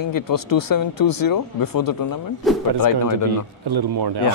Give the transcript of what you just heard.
Think it was 2720 before the tournament, but right now I don't know. A little more now.